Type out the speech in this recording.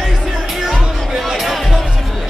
Raise your ear a little bit, like uncomfortably.